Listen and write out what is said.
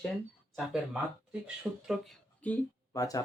চাপের মাত্রিক সূত্র কি বা চাপ।